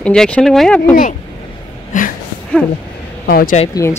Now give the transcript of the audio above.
Injection लगवाया आपको? नहीं। चलो आओ चाय पिए।